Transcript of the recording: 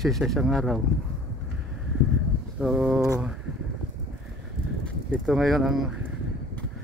Sa isang araw. So ito ngayon ang